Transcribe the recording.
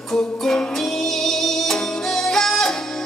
ここに。